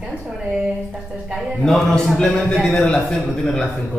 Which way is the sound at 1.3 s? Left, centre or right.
Centre.